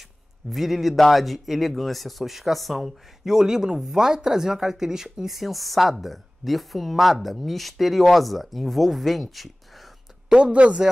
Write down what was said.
Virilidade, elegância, sofisticação. E o olíbano vai trazer uma característica incensada, defumada, misteriosa, envolvente. Todas